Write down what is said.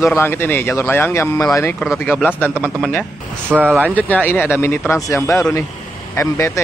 Langit ini, jalur layang yang melayani koridor 13 dan teman-temannya. Selanjutnya ini ada Minitrans yang baru nih, MBT.